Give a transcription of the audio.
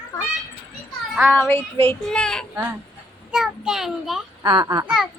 ആ, wait wait. ആ ആ ആ.